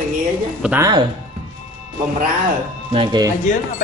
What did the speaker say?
ងាច បតើ បំរើ ណាគេ ហើយយើង។